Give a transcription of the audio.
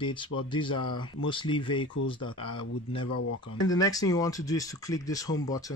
But these are mostly vehicles that I would never work on. And the next thing you want to do is to click this home button.